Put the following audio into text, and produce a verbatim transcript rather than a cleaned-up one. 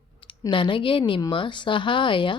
ನನಗೆ ನಿಮ್ಮ ಸಹಾಯ.